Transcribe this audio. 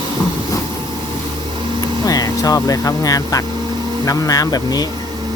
แหมชอบเลยครับงานตัก น้ำแบบนี้